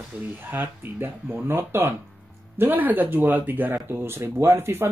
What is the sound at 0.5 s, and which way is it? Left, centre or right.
Speech, right.